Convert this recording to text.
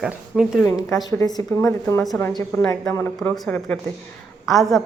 मी त्रिवेणी काश्मीर रेसिपीमध्ये तुम्हा सर्वांचे पुन्हा एकदा मनपूर्वक स्वागत करते. आज.